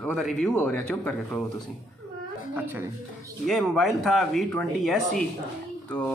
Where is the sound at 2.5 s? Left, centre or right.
Centre.